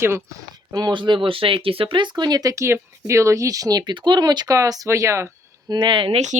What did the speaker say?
Можливо, ще якісь оприскування такі біологічні, підкормочка своя, не.